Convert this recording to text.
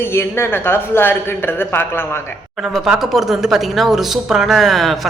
என்னென்ன கலர்ஃபுல்லாக இருக்குன்றதை பார்க்கலாம் வாங்க. இப்போ நம்ம பார்க்க போகிறது வந்து பார்த்திங்கன்னா ஒரு சூப்பரான.